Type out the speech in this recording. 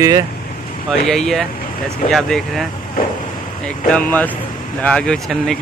और यही है जैसे कि आप देख रहे हैं, एकदम मस्त लगा के उछलने के।